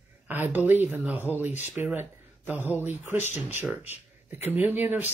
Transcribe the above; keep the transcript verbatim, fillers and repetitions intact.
I believe in the Holy Spirit, the holy Christian Church, the communion of